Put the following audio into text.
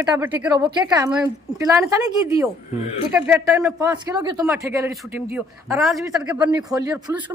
बेटा बेटी करो वो क्या काम है पिलाने तने की दियो ठीक है बेटा ने 5 किलो की तुम ठेके लड़ी छुट्टी में दियो और आज भी तड़के बन्नी खोली और पुलिस।